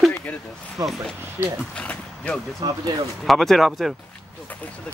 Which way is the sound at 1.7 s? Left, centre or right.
Centre.